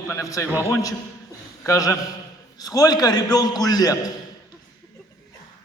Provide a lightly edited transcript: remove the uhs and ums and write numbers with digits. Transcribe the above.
Мене в цей вагончик, каже: "Сколько ребенку лет?"